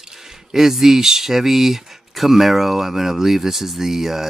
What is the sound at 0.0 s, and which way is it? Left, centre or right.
Speech, centre.